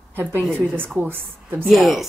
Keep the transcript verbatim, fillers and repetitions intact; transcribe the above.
Have been through this course themselves. Yes.